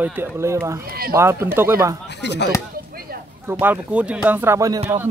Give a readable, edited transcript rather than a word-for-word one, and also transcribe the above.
ទាក់វលេបាទបាល់ពិន្ទុកឯបាទពិន្ទុកព្រោះបាល់ប្រកួតយើងដឹងស្រាប់ហើយអ្នកនរ។